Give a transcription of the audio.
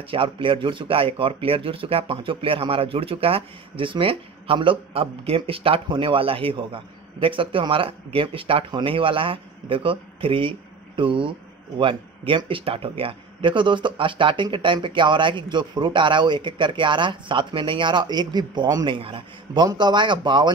4 player जुड़ चुका है, एक और प्लेयर जुड़ चुका है, पांचों प्लेयर हमारा जुड़ चुका है, जिसमें हम लोग अब गेम स्टार्ट होने वाला ही होगा। देख सकते हो हमारा गेम स्टार्ट होने ही वाला है। देखो 3 2 1 गेम स्टार्ट हो गया। देखो दोस्तों स्टार्टिंग के टाइम पे क्या हो रहा है कि जो फ्रूट आ रहा है वो एक एक करके आ रहा है, साथ में नहीं आ रहा, एक भी बॉम्ब नहीं आ रहा। बॉम्ब कब आएगा? 52।